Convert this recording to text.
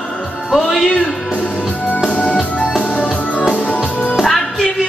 For you. I give you.